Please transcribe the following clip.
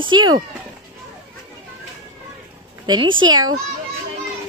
Siu. Daniel.